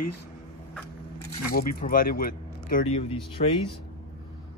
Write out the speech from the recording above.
You will be provided with 30 of these trays.